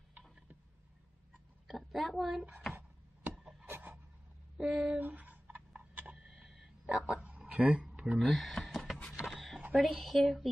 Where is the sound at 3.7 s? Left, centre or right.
Right.